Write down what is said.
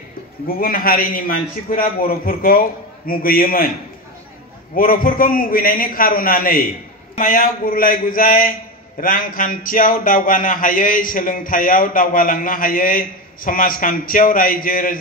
गुबुन हारिनि मानसिफोरा बर'फोरखौ मुगैयोमोन। बर'फोरखौ मुगैनायनि खार'ना नै मायाव गुरलाय गुजाय, रांखान्थियाव दावगानो हायै, सोलोंथाइयाव दावगालांनो हायै, समाजखान्थियाव रायजो।